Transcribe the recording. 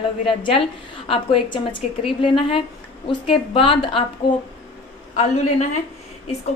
Aloe vera gel आपको 1 चम्मच के करीब लेना है। उसके बाद आपको आलू लेना है, इसको।